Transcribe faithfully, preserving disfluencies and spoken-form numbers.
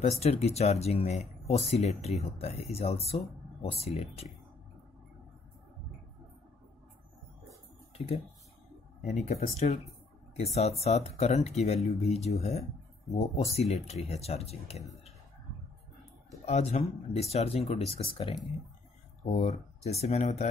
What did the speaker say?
Capacitor की charging में oscillatory होता है, is also oscillatory. ठीक है, यानी कैपेसिटर के साथ साथ करंट की वैल्यू भी जो है वो ऑसिलेटरी है चार्जिंग के अंदर। तो आज हम डिस्चार्जिंग को डिस्कस करेंगे और जैसे मैंने बताया।